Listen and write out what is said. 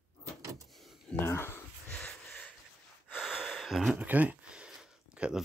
Now, okay, get the